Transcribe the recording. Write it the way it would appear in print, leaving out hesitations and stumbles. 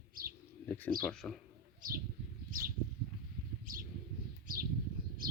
দেখছেন ফসল।